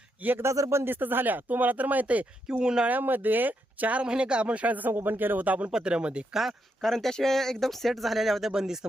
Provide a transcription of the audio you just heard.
एकदा जर बंदिस्त झाल्या, तुम्हाला तर माहिती आहे की उन्हाळ्यामध्ये 4 महिने का आपण शेळ्यांचं संगोपन केलं होतं आपण पत्र्यामध्ये. का? कारण त्या शेळ्या एकदम सेट झालेल्या होत्या बंदिस्त.